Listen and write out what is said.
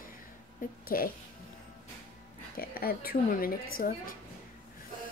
Okay. Okay, I have 2 more minutes left.